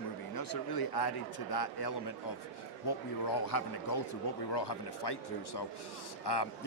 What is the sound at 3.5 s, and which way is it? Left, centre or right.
Speech, left.